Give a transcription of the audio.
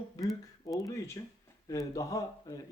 Büyük olduğu için daha